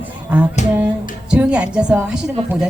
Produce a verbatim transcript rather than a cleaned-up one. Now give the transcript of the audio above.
아 그냥 조용히 앉아서 하시는 것보다.